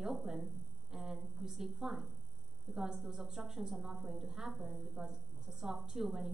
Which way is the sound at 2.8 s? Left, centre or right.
Centre.